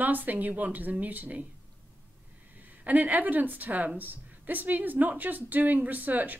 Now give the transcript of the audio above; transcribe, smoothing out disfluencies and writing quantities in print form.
Last thing you want is a mutiny. And in evidence terms, this means not just doing research